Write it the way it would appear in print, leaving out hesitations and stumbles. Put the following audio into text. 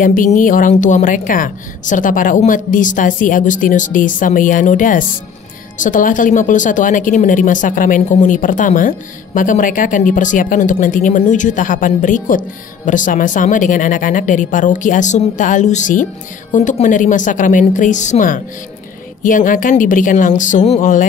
Didampingi orang tua mereka, serta para umat di Stasi Agustinus Desa Meyano Das. Setelah ke-51 anak ini menerima sakramen komuni pertama, maka mereka akan dipersiapkan untuk nantinya menuju tahapan berikut bersama-sama dengan anak-anak dari Paroki Assumpta Alusi untuk menerima sakramen Krisma yang akan diberikan langsung oleh